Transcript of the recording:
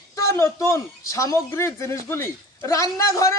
তো নতুন সামগ্রীর জিনিসগুলি রান্নাঘরে।